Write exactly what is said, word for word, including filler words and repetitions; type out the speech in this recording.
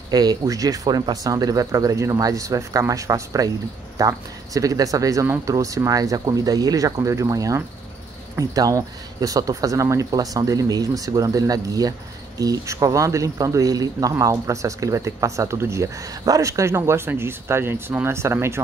é, os dias forem passando, ele vai progredindo mais, isso vai ficar mais fácil pra ele, tá? Você vê que dessa vez eu não trouxe mais a comida aí, ele já comeu de manhã. Então, eu só tô fazendo a manipulação dele mesmo, segurando ele na guia e escovando e limpando ele, normal, um processo que ele vai ter que passar todo dia. Vários cães não gostam disso, tá, gente? Isso não necessariamente é uma